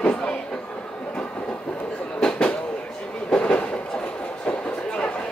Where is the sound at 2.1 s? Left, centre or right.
Centre.